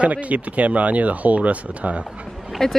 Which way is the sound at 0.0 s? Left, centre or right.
Right.